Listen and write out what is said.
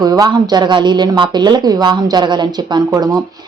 వివాహం జరగాలి, లేదా మా పిల్లలకి వివాహం జరగాలి అని చెప్పి అనుకోవడము.